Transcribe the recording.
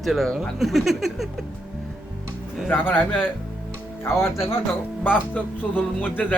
চলো। এখন আমি খাওয়ার তখন বাস্তব সুদুর মধ্যে।